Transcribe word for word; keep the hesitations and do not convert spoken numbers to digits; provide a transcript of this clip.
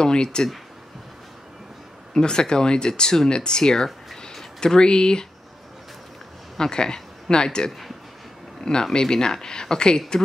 Only did, looks like I only did two knits here. Three. Okay, no, I did. No, maybe not. Okay, three.